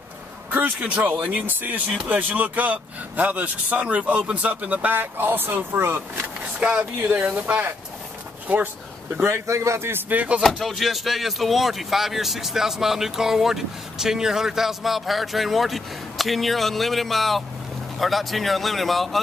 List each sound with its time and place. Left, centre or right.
0.5 s speech: right
6.6 s speech: right
9.2 s speech: right
10.0 s speech: right
10.6 s speech: centre